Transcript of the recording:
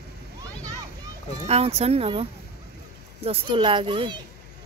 आउँछन् अब जस्तो लाग्यो है।